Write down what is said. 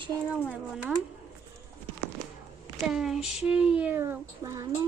ရှင်းလုပ်မယ်ပေါ့နော်။သန့်ရှင်းရေးလုပ်ပါမယ်။